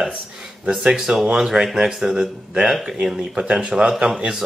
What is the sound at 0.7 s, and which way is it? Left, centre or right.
Speech, centre.